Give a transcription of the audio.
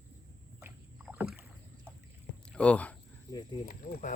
โอ้ เดือดตื่นโอ้ปลา